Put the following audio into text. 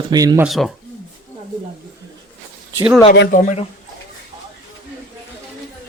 કોથમીર, મરચો, ચીરું લાવવાનું, ટોમેટો.